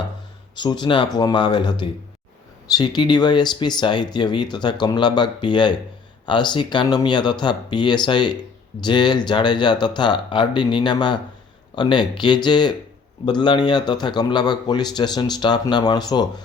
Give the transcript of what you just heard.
સૂચના આપવામાં આવેલ હતી. સિટી ડીવાયએસપી સાહિત્ય વી તથા કમલાબાગ પીઆઈ આરસી કાનમિયા તથા પીએસઆઈ જેએલ જાડેજા તથા આરડી નીનામા અને કેજે બદલાણીયા તથા કમલાબાગ પોલીસ સ્ટેશન સ્ટાફના માણસો.